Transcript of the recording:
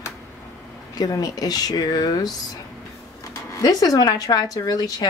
Giving me issues. This is when I tried to really channel.